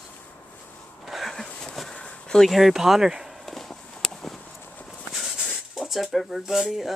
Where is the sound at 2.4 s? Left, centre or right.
Centre.